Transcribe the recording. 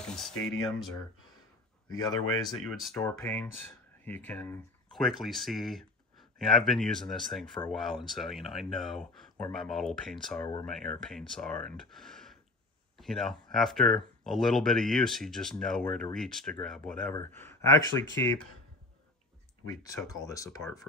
Stadiums or the other ways that you would store paint, you can quickly see. You know, I've been using this thing for a while, and so, you know, I know where my model paints are, where my air paints are, and, you know, after a little bit of use, you just know where to reach to grab whatever. I actually keep, we took all this apart for